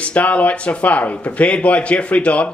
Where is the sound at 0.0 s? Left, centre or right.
Left.